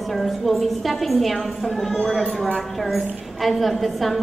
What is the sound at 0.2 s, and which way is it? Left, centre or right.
A woman's voice, centre.